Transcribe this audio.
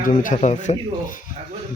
জমি ছাড়া আছে।